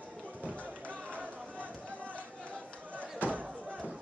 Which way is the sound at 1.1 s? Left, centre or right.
Right.